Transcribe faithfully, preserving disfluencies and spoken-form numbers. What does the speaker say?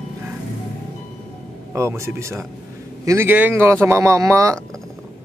Oh, masih bisa. Ini geng kalau sama mama.